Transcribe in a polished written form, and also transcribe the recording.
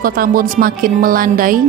Kota Ambon semakin melandai.